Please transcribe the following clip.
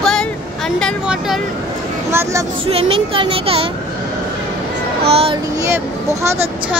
पर under water मतलब swimming करने का है और ये बहुत अच्छा।